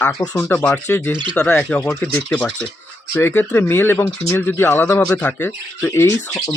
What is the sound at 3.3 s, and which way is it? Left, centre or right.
Speech, left.